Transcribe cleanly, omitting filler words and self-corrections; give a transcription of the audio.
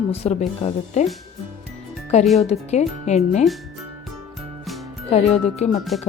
ಮೊಸರು ಬೇಕಾಗುತ್ತೆ. ಕರಿಯೋದಕ್ಕೆ ಎಣ್ಣೆ, ಕರಿಯೋದಕ್ಕೆ ಮತ್ತು.